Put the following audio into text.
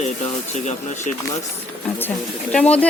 এটা হচ্ছে কি আপনার শেড মাস্ক। আচ্ছা, এটার মধ্যে।